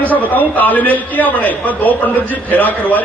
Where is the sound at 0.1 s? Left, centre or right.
Left.